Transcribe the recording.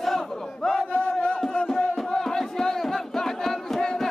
ماذا يحصل؟